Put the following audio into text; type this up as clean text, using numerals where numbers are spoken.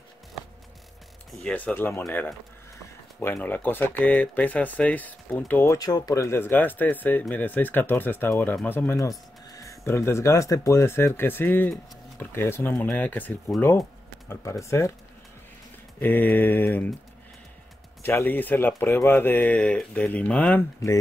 Y esa es la moneda. Bueno, la cosa que pesa 6.8 por el desgaste, mire, 6.14 está ahora, más o menos. Pero el desgaste puede ser que sí, porque es una moneda que circuló, al parecer. Ya le hice la prueba del imán, le